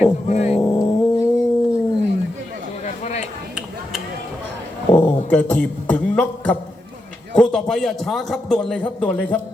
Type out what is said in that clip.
โอ้โห โอ้แกถีบถึงน็อกครับ คู่ต่อไปอย่าช้าครับด่วนเลยครับด่วนเลยครับ